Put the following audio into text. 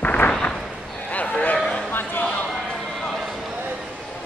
Attaboy. Come on, Daniel.